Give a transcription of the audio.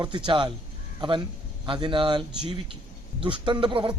പ്രവർത്തിച്ചാൽ അവൻ അതിനാൽ ജീവിക്കും. ദുഷ്ടന്റെ പ്രവൃത്തി.